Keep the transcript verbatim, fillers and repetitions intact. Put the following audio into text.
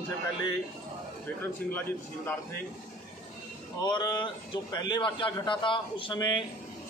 से पहले विक्रम सिंगला जी तहसीलदार थे और जो पहले वाक़या घटा था उस समय।